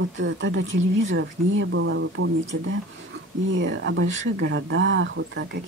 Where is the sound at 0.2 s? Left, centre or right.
Right.